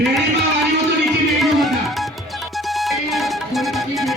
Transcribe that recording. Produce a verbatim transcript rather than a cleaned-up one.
મેલડીમાં વાલીઓ તો નીચે બેસી જાઓ બધા. થોડી તકલીફ.